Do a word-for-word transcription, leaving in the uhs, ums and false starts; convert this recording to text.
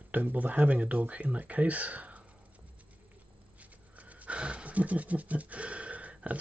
Don't bother having a dog in that case. That's